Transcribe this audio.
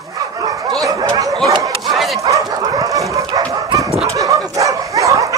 Ôi, ôi, đây.